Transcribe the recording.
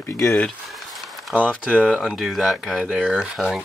Be good. I'll have to undo that guy there. I think.